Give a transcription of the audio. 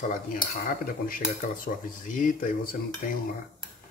Saladinha rápida, quando chega aquela sua visita e você não tem uma